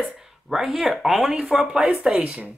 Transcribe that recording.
Right here, only for PlayStation.